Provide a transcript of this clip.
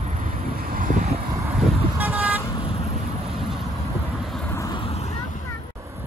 (no speech)